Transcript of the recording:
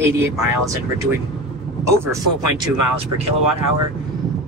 88 miles, and we're doing over 4.2 miles per kilowatt hour.